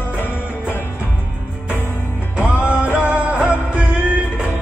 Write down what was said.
Pada hati.